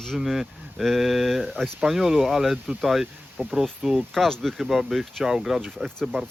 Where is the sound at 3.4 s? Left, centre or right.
Right.